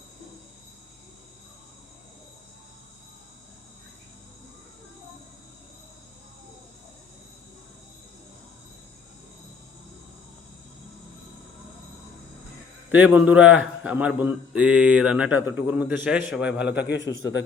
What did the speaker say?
তো বন্ধুরা, আমার এই রান্নাটা এতটুকুর মধ্যে শেষ। সবাই ভালো থাকিও, সুস্থ থাকিও।